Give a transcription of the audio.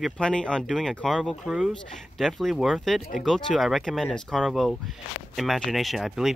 You're planning on doing a Carnival cruise, definitely worth it. A go-to I recommend is Carnival Imagination. I believe.